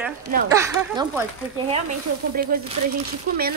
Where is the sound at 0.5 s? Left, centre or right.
Centre.